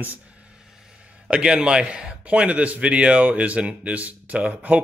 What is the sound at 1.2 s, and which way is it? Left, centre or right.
A man's voice, centre.